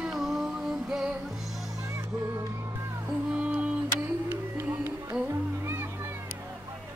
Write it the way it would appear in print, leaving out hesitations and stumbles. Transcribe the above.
Get in the end.